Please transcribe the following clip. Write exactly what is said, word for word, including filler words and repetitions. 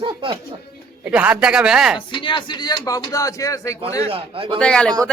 একটু হাত দেখাবে। হ্যাঁ, সিনিয়র সিটিজেন বাবুদা আছে সেই কোণে। কোথায় গেলে? কোথায়?